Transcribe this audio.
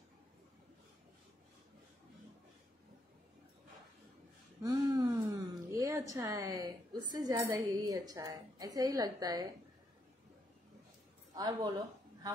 ये अच्छा है, उससे ज्यादा यही अच्छा है, ऐसा ही लगता है। और बोलो।